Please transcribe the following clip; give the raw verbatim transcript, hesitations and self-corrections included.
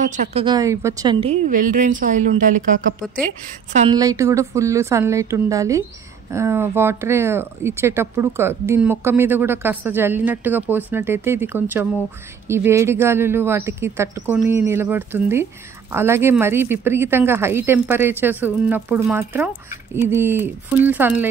చక్కగా ఇవ్వచ్చండి. Well drain soil ఉండాలి, కాకపోతే సన్లైట్ కూడా ఫుల్ సన్లైట్ ఉండాలి. వాటర్ ఇచ్చేటప్పుడు దీని మొక్క మీద కూడా కాస్త జల్లినట్టుగా పోసినట్టయితే ఇది కొంచెము ఈ వేడి గాలులు వాటికి తట్టుకొని నిలబడుతుంది. అలాగే మరీ విపరీతంగా హై టెంపరేచర్స్ ఉన్నప్పుడు మాత్రం ఇది ఫుల్ సన్లైట్.